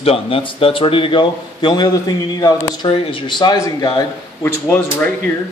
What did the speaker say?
Done. That's ready to go. The only other thing you need out of this tray is your sizing guide, which was right here.